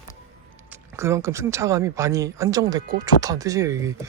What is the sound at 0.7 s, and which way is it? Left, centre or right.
Speech, centre.